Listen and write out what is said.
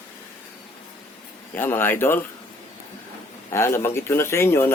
Yan mga idol. Nabanggit ko na sa inyo.